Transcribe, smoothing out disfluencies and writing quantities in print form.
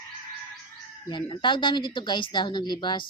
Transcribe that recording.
Yan. Ang tawag namin dito guys, dahon ng libas.